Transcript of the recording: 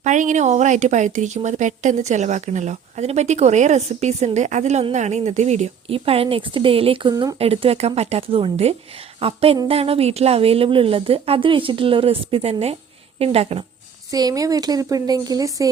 പഴം ഇങ്ങനെ ഓവറായിട്ട് പഴുത്തിരിക്കുമ്പോൾ അത് പെട്ടെന്ന് ചിലവാക്കണമല്ലോ. അതിനെപ്പറ്റി കുറേ റെസിപ്പീസ് ഉണ്ട്. അതിലൊന്നാണ് ഇന്നത്തെ വീഡിയോ. ഈ പഴം നെക്സ്റ്റ് ഡേയിലേക്കൊന്നും എടുത്തു വെക്കാൻ പറ്റാത്തതുകൊണ്ട് അപ്പം എന്താണോ വീട്ടിൽ അവൈലബിൾ ഉള്ളത് അത് വെച്ചിട്ടുള്ള ഒരു റെസിപ്പി തന്നെ ഉണ്ടാക്കണം. സേമിയ വീട്ടിലിരിപ്പുണ്ടെങ്കിൽ.